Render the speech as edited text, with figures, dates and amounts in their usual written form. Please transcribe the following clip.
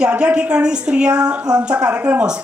ज्या ज्या ठिकाणी स्त्रियांचा कार्यक्रम असतो.